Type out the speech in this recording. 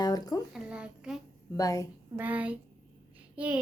എല്ലാവർക്കും എല്ലാവർക്കും by. By. ഈ.